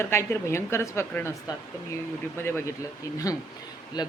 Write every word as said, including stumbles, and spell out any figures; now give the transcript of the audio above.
तर काहीतरी भयंकरच प्रकरण असतात. तर मी यूट्यूबमध्ये बघितलं की लग्न.